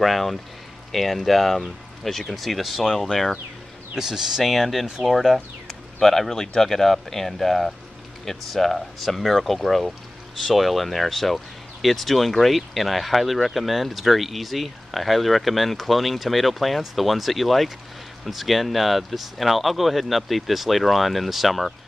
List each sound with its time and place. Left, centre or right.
0.0 s speech: centre
3.9 s speech: centre